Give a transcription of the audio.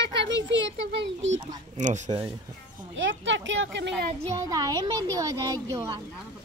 Camiseta maldita. No sé, hija. Esta creo que me la dio la Emily o la Joan.